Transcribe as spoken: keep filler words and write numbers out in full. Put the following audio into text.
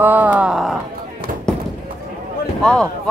Ah. Oh.